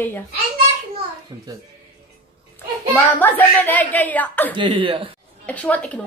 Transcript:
عندك نور. فهمت. ماما زمنها جاية. جاية. اكشوان اكنو.